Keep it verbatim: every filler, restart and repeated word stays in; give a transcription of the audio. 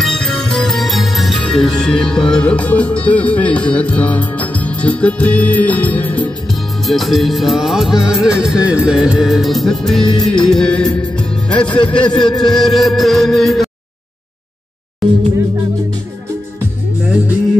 ऐसे पर्वत पे घटा झुकती है, जैसे सागर से लहर उठती है, ऐसे कैसे चेहरे पे निगाह। नदी।